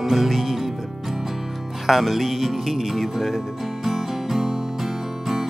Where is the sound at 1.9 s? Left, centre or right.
Centre.